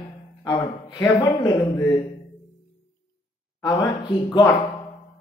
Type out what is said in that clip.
அவன் ஹெவன்ல இருந்து அவன் he got.